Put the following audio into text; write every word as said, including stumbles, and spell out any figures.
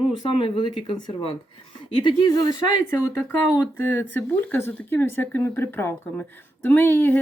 Ну, самий великий консервант. І тоді залишається отака от е, цибулька з такими всякими приправками. То ми її.